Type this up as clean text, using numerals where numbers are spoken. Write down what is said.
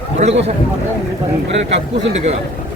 ഇവിടെ കക്കൂസ് ഉണ്ട്.